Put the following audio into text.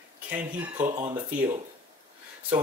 can he put on the field? So